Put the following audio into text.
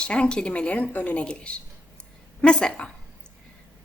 Kelimelerin önüne gelir. Mesela.